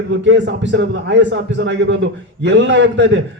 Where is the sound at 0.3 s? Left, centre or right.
Right.